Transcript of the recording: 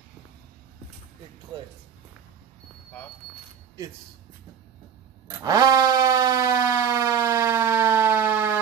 It clicked. Huh? It's.